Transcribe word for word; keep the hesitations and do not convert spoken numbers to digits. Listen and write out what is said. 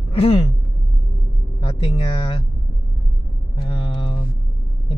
Ating uh, uh,